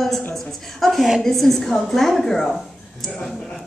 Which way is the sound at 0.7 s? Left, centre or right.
Centre.